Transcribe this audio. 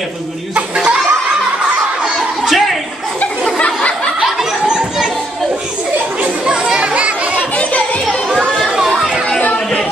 If I'm going to use it. Jake!